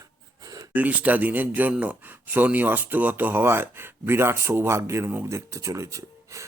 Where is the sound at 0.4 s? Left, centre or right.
Right.